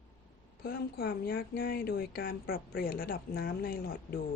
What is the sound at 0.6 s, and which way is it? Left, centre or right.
Speech, left.